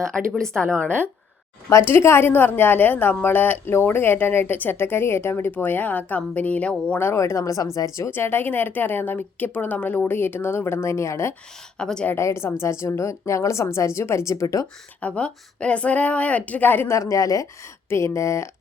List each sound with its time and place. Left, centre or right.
0.0 s a woman's voice: centre
1.8 s a woman's voice: left
7.2 s speech: left
8.1 s a woman's voice: left
11.8 s a woman's voice: centre
12.1 s a woman's voice: left
15.0 s a woman's voice: centre
16.9 s speech: left
17.8 s speech: left